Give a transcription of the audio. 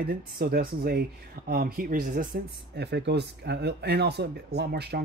So this is a heat resistance if it goes, and also a lot more stronger.